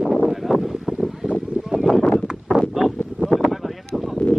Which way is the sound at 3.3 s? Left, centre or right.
Left.